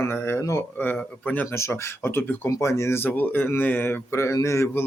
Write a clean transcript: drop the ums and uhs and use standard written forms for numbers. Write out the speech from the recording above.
Ну, понятно, що от обіг компанії не